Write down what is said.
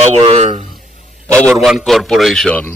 Power One Corporation.